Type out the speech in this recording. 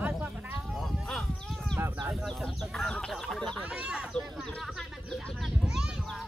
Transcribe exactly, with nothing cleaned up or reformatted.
ដើរដើរ។